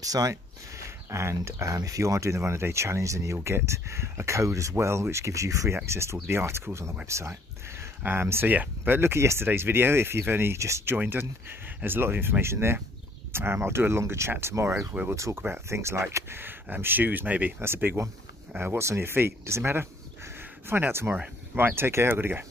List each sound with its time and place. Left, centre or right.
0.0 s speech: right
0.8 s speech: right
8.0 s speech: right